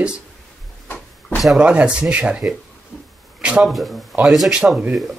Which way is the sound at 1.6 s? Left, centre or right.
Centre.